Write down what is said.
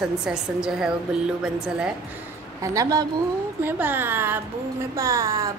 Sensation जो है वो गुल्लू बंसल है ना बाबू? मैं बाबू, मैं बाबू।